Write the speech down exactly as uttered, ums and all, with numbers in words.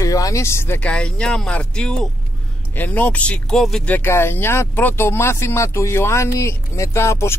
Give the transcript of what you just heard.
Ιωάννης, δεκαεννιά Μαρτίου, εν ώψη κόβιντ δεκαεννιά, πρώτο μάθημα του Ιωάννη μετά από